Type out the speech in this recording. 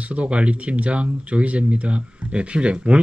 수도관리팀장 조희재입니다. 예, 팀장님.